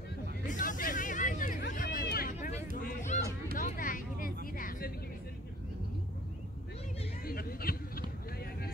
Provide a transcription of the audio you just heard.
He didn't see that.